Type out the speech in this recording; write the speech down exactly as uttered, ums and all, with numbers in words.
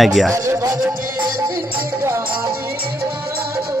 गया। भर भर के पिचकारी।